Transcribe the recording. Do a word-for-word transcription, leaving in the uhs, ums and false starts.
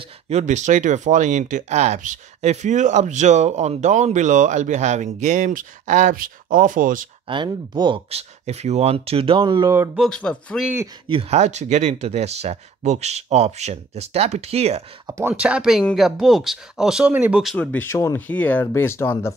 You'd be straight away falling into apps. If you observe on down below, I'll be having games, apps, offers, and books. If you want to download books for free, you have to get into this uh, books option. Just tap it here. Upon tapping uh, books, oh, so many books would be shown here based on the